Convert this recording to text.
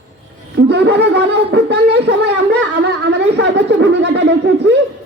যেভাবে গণ অভ্যুত্থানের সময় আমরা আমাদের সর্বোচ্চ ভূমিকাটা রেখেছি।